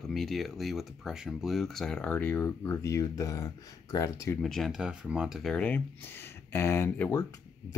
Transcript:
Immediately with the Prussian blue because I had already reviewed the Gratitude Magenta from Monteverde, and it worked.